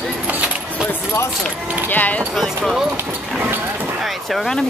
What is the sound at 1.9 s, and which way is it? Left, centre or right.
Speech, left.